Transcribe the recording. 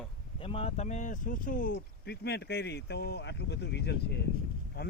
એમાં તમે શું શું ટ્રીટમેન્ટ કરી તો આટલું બધું રિઝલ્ટ છે? અમે.